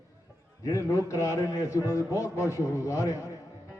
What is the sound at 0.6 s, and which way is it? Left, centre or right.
A man's voice, left.